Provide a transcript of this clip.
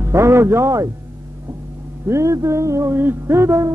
Son of joy. Within you is hidden.